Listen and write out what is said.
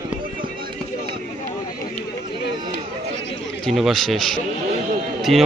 3 over শেষ। 3।